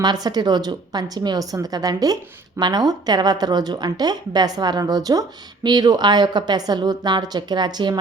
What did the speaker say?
మరుసటి రోజు పంచమి వస్తుంది కదండి. మనం తర్వాత రోజు అంటే బేసవారం రోజు మీరు ఆ యొక్క పెసలు, నాటు చక్కెర, చీమ.